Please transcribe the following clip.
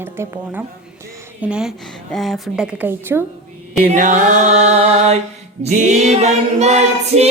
നേരത്തെ പോകണം. ഇങ്ങനെ ഫുഡൊക്കെ കഴിച്ചു. ജീവൻ.